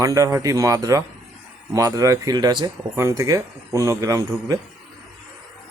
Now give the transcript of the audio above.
Bhandarhati মাদরায় field আছে, ওখান থেকে পূর্ণগ্রাম ঢুকবে।